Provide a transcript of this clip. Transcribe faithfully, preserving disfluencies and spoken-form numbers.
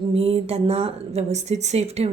मी त्यांना व्यवस्थित सेफ ठेव.